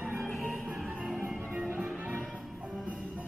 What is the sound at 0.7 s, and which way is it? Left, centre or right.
Music, centre.